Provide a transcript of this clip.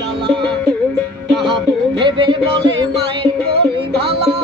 জ্বালা। মাহবুব ভেবে বলে মায়ের কোলি ভালা।